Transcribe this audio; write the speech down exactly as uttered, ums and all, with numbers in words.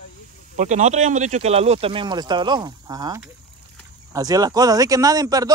Porque nosotros habíamos dicho que la luz también molestaba el ojo. Ajá. Así es las cosas. Así que nadie perdona.